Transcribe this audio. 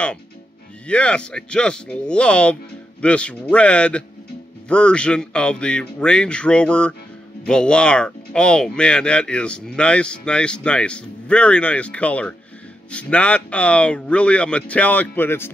Yes, I just love this red version of the Range Rover Velar. Oh man, that is nice, nice, nice. Very nice color. It's not really a metallic, but it's